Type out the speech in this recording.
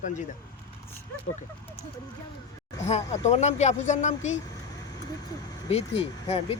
তানজিদা। ওকে। হ্যাঁ, আর তোমার নাম কি? আফুজার নাম কি? বিথি। হ্যাঁ।